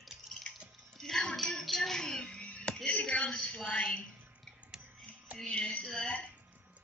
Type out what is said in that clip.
No, don't jump. There's a girl just flying. Have you noticed that?